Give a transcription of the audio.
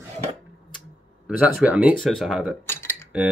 It was actually at a mate's house I had it.